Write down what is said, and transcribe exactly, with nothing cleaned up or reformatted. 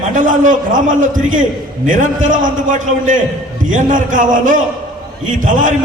మండలాల్లో, గ్రామాల్లో తిరిగి నిరంతరం అందుబాటులో ఉండే డిఎన్ఆర్ కావాలో, ఈ దళారి.